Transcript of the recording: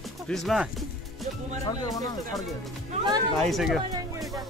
Prisma आइसक्यो।